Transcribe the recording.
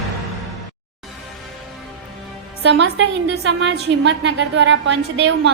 સમસ્ત હિન્દુ સમાજ હિંમતનગર દ્વારા પંચદેવ.